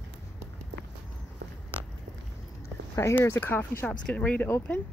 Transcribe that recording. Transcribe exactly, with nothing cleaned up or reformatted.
Right here is a coffee shop's getting ready to open.